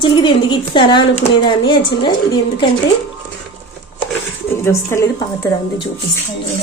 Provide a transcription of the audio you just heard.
యాక్చువల్గా ఇది ఎందుకు ఇస్తారా అనుకునేదాన్ని. యాక్చువల్గా ఇది ఎందుకంటే ఇది వస్తలేదు, పాతదాన్ని చూపిస్తాను.